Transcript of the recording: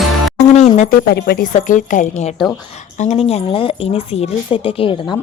അങ്ങനെ ഇന്നത്തെ പരിപാടീസൊക്കെ കഴിഞ്ഞു കേട്ടോ. അങ്ങനെ ഞങ്ങൾ ഇനി സീരിയൽ സെറ്റൊക്കെ ഇടണം.